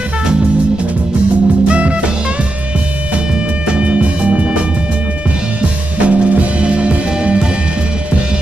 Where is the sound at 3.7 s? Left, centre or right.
Right.